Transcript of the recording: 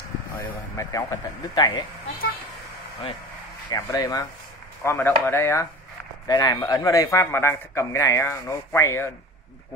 Rồi, được rồi, mày kéo cẩn thận đứt tay ấy. Rồi, kẹp vào đây mà. Con mà động vào đây á. Đây này, mà ấn vào đây phát mà đang cầm cái này á, nó quay.